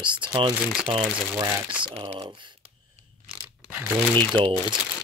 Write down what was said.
There's tons and tons of racks of blingy gold.